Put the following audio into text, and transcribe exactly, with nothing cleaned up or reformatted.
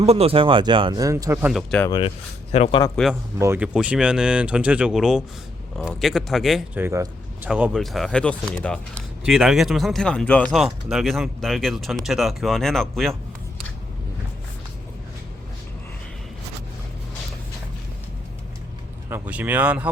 한 번도 사용하지 않은 철판 적재함을 새로 깔았고요. 뭐 이게 보시면은 전체적으로 어 깨끗하게 저희가 작업을 다 해뒀습니다. 뒤에 날개 좀 상태가 안 좋아서 날개 상, 날개도 전체 다 교환해 놨고요. 하나 보시면.